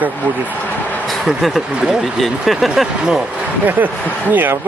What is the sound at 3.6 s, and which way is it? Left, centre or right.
Speech, right.